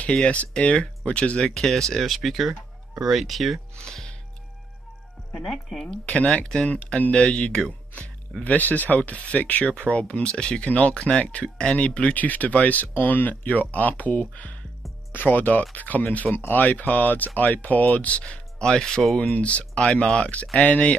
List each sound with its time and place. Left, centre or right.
0.1 s speech: left
1.5 s speech: centre
3.7 s music: centre
5.3 s speech: centre
5.9 s speech: centre
8.5 s speech: left; by 19.0 s centre
19.3 s speech: left